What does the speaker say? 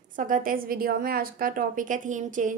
स्वागत है इस वीडियो में। आज का टॉपिक है थीम चेंज।